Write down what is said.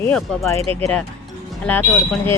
ఒక్కో బావి దగ్గర అలా తోడుకొని.